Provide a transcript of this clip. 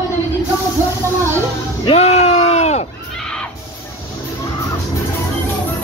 Wie sieht's aus? Wollen wir nochmal? Ja!